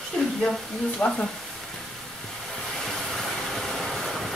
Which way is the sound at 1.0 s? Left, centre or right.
Centre.